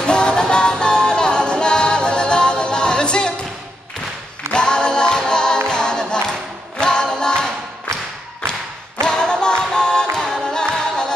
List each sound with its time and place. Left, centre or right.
0.0 s music: left
4.5 s a capella: left
5.7 s music: centre
9.0 s a capella: centre